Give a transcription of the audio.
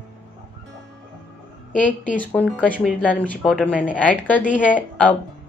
1 teaspoon Kashmiri लाल मिर्ची powder मैंने add कर दी है। अब।